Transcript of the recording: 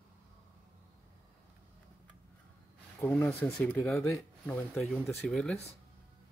Con una sensibilidad de 91 decibeles.